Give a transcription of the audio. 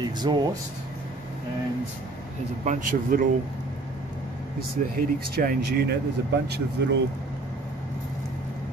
Exhaust, and there's a bunch of little, this is the heat exchange unit, there's a bunch of little